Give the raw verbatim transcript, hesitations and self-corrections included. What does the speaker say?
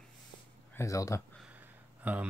Hi, Zelda. Um,